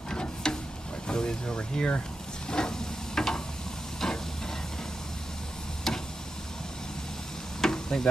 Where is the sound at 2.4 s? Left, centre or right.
Centre.